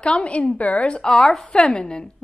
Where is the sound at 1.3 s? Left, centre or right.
Centre.